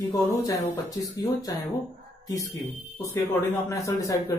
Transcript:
की कॉल हो, चाहे वो 25 की हो, चाहे वो 30 की हो, उसके अकॉर्डिंग आपने एसएल डिसाइड कर।